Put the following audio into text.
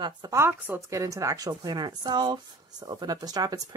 That's the box. So let's get into the actual planner itself. So open up the strap. It's